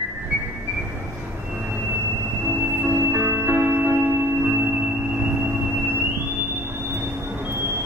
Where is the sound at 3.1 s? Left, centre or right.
Right.